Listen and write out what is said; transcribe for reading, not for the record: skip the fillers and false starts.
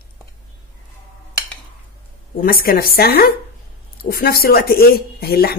وماسكه نفسها، وفي نفس الوقت إيه اهي اللحمة.